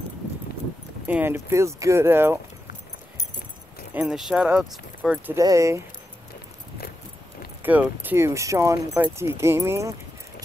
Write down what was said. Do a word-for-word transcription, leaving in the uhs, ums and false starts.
And it feels good out. And the shout outs for today go to Sean Y T Gaming.